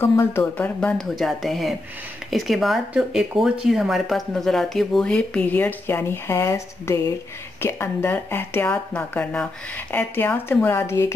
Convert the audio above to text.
मुकम्मल तौर पर बंद हो जाते हैं। इसके बाद जो एक और चीज़ हमारे पास नज़र आती है वो है पीरियड्स यानी हैज़ डेट के अंदर एहतियात ना करना। एहतियात से मुराद ये।